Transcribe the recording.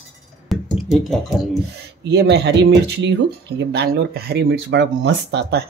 ये क्या कर रही है? ये मैं हरी मिर्च ली हूँ। ये बैंगलोर का हरी मिर्च बड़ा मस्त आता है।